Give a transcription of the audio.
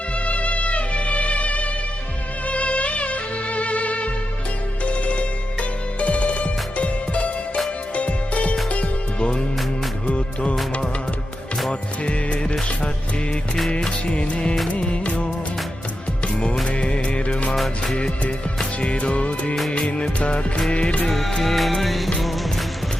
বন্ধু তোমার পথের সাথীকে চিনে নিও, মনের মাঝেতে চিরদিন তাকে ডেকে নিও।